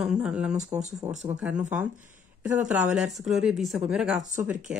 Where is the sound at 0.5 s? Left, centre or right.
Right.